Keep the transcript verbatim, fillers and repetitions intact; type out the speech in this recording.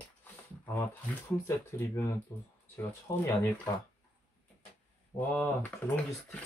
아마 단품 세트 리뷰는 또 제가 처음이 아닐까. 와, 조종기 스틱.